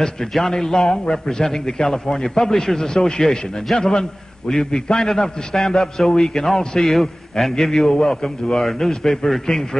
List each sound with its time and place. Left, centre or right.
0.5 s a man's voice: centre
6.8 s a man's voice: centre